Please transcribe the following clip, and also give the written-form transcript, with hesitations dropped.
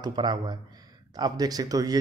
पड़ा हुआ है। तो आप देख सकते हो ये।